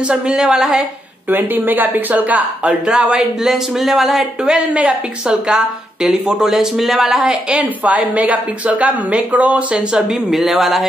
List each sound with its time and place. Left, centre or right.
0.1 s speech: centre
1.3 s speech: right
2.9 s speech: centre
3.2 s speech: centre
4.7 s a woman's voice: right
5.5 s speech: centre
7.4 s a woman's voice: right
9.9 s speech: centre